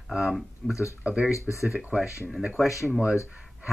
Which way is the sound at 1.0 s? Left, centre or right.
Right.